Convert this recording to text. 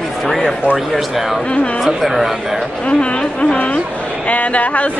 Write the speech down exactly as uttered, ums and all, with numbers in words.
Three or four years now, mm-hmm. something around there. Mm-hmm, mm-hmm. And uh, how's